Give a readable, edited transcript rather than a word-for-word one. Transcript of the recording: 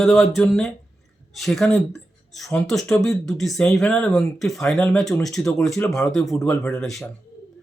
দেওয়ার জন্যে সেখানে সন্তোষ ট্রফির দুটি সেমিফাইনাল এবং একটি ফাইনাল ম্যাচ অনুষ্ঠিত করেছিল ভারতীয় ফুটবল ফেডারেশন।